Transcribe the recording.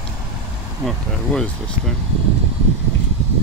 Okay, what is this thing?